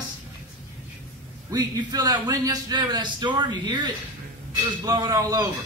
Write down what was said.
You feel that wind yesterday with that storm? You hear it? It was blowing all over.